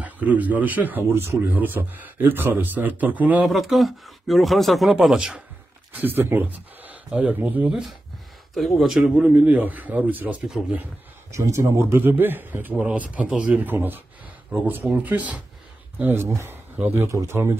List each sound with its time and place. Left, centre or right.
0.0 s speech: centre
3.4 s speech: centre
5.9 s speech: right
8.5 s speech: centre
9.3 s speech: centre
11.3 s speech: right